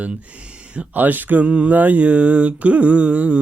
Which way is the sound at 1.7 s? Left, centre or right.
Right.